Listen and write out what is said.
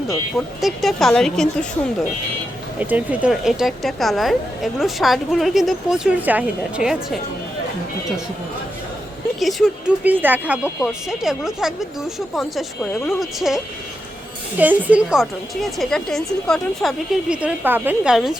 সুন্দর, প্রত্যেকটা কালারই কিন্তু সুন্দর। এটার ভিতর এটা একটা কালার। এগুলো শার্টগুলোর কিন্তু প্রচুর চাহিদা, ঠিক আছে? কিছু টু পিস দেখাবো কোর্সেট, এগুলো থাকবে 250 করে। এগুলো হচ্ছে টেন্সিল কটন, ঠিক আছে? এটা টেন্সিল কটন ফ্যাব্রিকের ভিতরে পাবেন গার্মেন্টস।